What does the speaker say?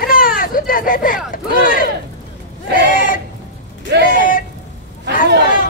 하나, 숫자 세세요. 둘, 셋, 넷, 다섯.